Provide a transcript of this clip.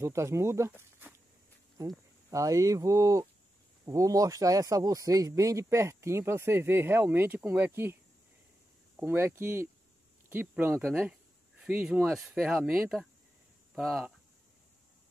Outras mudas, né? Aí vou mostrar essa a vocês bem de pertinho para vocês verem realmente como é que planta, né? Fiz umas ferramentas para